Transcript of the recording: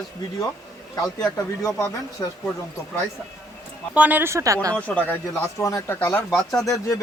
Video, কালকে একটা video পাবেন শেষ পর্যন্ত। প্রাইস 1500 টাকা। 1500 টাকা। এই যে লাস্ট ওয়ান একটা কালার, বাচ্চাদের যে।